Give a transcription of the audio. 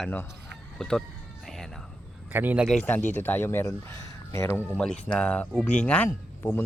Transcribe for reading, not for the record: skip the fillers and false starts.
Ano, putot. Ayan oh. Kanina guys, nandito tayo, merong umalis na ubingan. Pumunta.